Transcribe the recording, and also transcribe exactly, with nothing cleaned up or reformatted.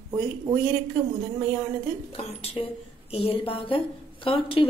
உயிருக்கு முதன்மையானது காற்று. இயல்பாக காற்று.